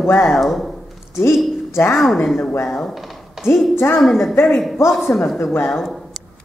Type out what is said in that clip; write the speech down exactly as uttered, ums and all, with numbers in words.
Well, deep down in the well, deep down in the very bottom of the well.